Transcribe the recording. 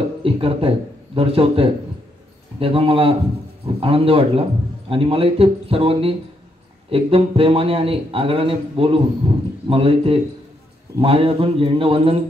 हे करतायत, दर्शवतायत, त्याचा मला आनंद वाटला. आणि मला इथे सर्वांनी एकदम प्रेमाने आणि आग्रहाने बोलवून मला इथे माझ्यातून झेंडावंदन.